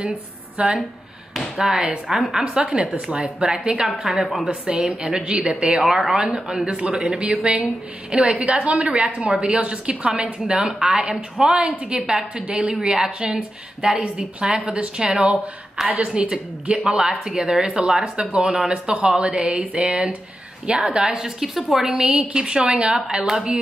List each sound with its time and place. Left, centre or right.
0.6 s a woman's voice: right
5.9 s a woman's voice: centre
15.8 s speech: centre
16.2 s a woman's voice: right
21.0 s speech: centre